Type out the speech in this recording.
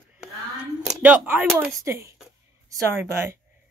No, I want to stay. Sorry, bye.